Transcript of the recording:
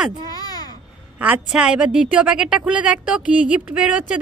হ্যাঁ। আচ্ছা, এবার দ্বিতীয় প্যাকেটটা খুলে দেখ তো কি গিফট বেরোচ্ছে।